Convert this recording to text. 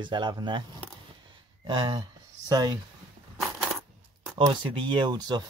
They're having there. So obviously the yields of